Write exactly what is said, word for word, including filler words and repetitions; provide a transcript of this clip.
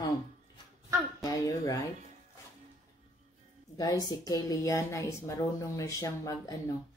Oh. Yeah, you're right. Guys, si Kayliana is marunong na siyang mag ano,